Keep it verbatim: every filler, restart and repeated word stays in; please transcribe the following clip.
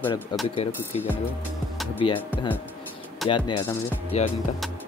पर अभी कह रहा हूँ क्योंकि जाने दो, अभी याद हाँ याद नहीं आता मुझे, याद नहीं था।